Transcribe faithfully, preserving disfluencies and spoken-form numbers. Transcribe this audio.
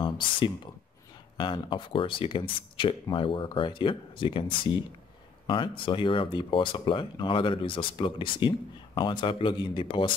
Um, simple. And of course you can check my work right here, as you can see. All right, so here we have the power supply. Now all I gotta do is just plug this in, and once I plug in the power